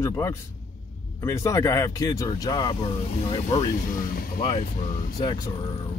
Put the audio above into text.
I mean, it's not like I have kids or a job or, you know, I have worries or a life or sex or